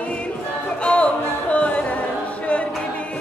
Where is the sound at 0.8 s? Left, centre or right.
Centre.